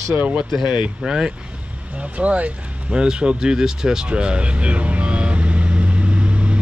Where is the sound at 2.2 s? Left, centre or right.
Right.